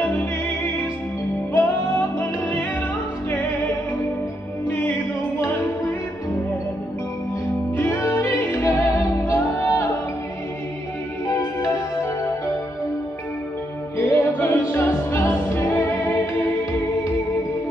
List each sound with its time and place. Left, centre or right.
1.5 s music: left
7.7 s music: left
11.2 s music: left
13.9 s music: left